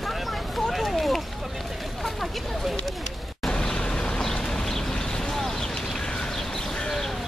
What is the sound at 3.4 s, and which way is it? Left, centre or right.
Vehicle, centre.